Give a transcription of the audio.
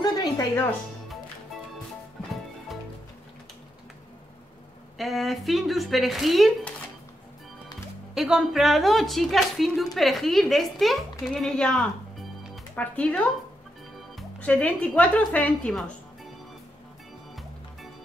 1,32. Findus perejil. He comprado, chicas, Findus perejil de este, que viene ya partido, 74 céntimos.